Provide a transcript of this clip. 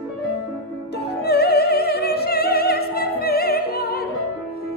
Doch mürrisches Befehlen.